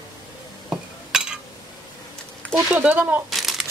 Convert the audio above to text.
U to dodamo